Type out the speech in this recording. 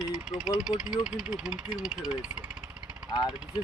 এই প্রকল্পটিও কিন্তু হুমকির মুখে রয়েছে। আর বিশেষ